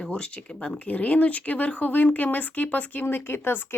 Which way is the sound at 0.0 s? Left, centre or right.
Centre.